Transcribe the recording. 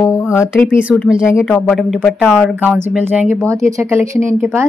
3 piece suit मिल जाएंगे, top bottom दुपट्टा और gown भी मिल जाएंगे। बहुत ही अच्छा कलेक्शन है इनके पास।